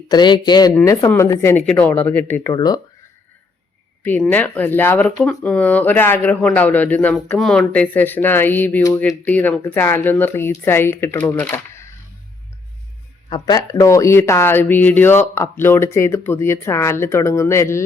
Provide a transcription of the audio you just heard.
ഇത്രയൊക്കെ എന്നെ സംബന്ധിച്ച് എനിക്ക് ഡോളർ കിട്ടിയിട്ടുള്ളൂ. പിന്നെ എല്ലാവർക്കും ഒരാഗ്രഹം ഉണ്ടാവുമല്ലോ, ഒരു നമുക്ക് മോണിറ്റൈസേഷനായി വ്യൂ കിട്ടി നമുക്ക് ചാനലൊന്ന് റീച്ചായി കിട്ടണമെന്നൊക്കെ. അപ്പം ഈ വീഡിയോ അപ്ലോഡ് ചെയ്ത് പുതിയ ചാനൽ തുടങ്ങുന്ന.